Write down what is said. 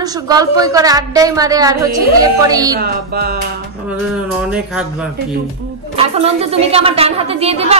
গল্পই করে, আড্ডাই মারে, আর হচ্ছে গিয়ে পরে ঈদ। বাবা। আমাদের অনেক হাত বাকি। এখন অন্তত তুমি কি আমার ডান হাতে দিয়ে দিবা?